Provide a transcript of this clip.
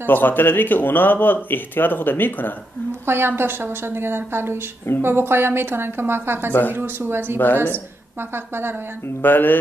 با خاطر از که اونا با احتیاط خود می‌کنن، وقایه هم داشته باشن دیگه در پهلویش و وقایه می‌تونن که موفق از ویروس و از این مرض موفق به در آیند. بله.